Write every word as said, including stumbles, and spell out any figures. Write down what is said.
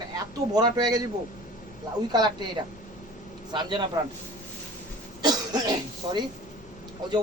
এত ভরাট হয়ে গেছে ওই কালারটা, এটা সানজানা ব্র্যান্ড, সরি, ওই যে।